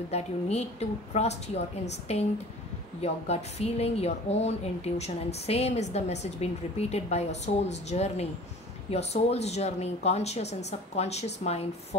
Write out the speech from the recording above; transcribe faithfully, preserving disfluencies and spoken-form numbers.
That you need to trust your instinct, your gut feeling, your own intuition. And same is the message being repeated by your soul's journey. Your soul's journey, conscious and subconscious mind.